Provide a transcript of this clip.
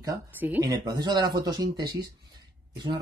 Sí. En el proceso de la fotosíntesis es una